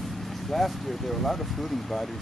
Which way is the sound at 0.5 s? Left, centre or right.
Centre.